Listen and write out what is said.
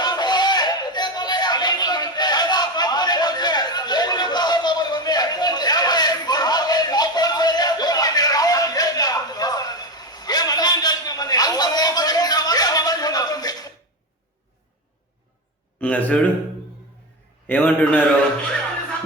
ఇంకా చూడు ఏమంటున్నారు.